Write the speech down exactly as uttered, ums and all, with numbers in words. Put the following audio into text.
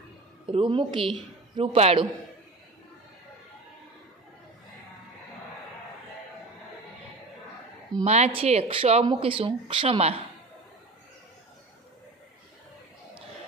રૂ મૂકી રૂપાળું. માં છે ક્ષ મૂકીશું ક્ષમા.